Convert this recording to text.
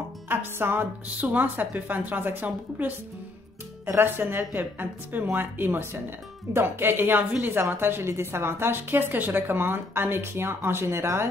Absents, souvent ça peut faire une transaction beaucoup plus rationnelle puis un petit peu moins émotionnelle. Donc, ayant vu les avantages et les désavantages, qu'est-ce que je recommande à mes clients en général?